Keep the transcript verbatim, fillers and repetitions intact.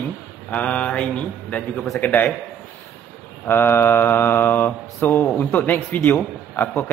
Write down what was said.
uh, hari ni dan juga pasal kedai. Uh, so untuk next video aku akan.